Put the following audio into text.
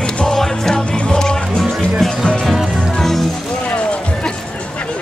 More, tell me more.